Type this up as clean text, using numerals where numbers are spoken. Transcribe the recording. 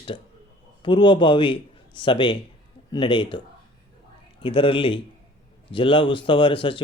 ಪೂರ್ವಭಾವಿ ಸಭೆ ನಡೆಯಿತು. ಇದರಲ್ಲಿ ಜಿಲ್ಲಾ ಉಸ್ತುವಾರಿ ಸಚಿವ.